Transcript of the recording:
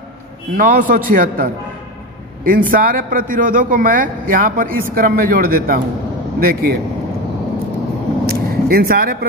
976। इन सारे प्रतिरोधों को मैं यहाँ पर इस क्रम में जोड़ देता हूँ। देखिए इन सारे।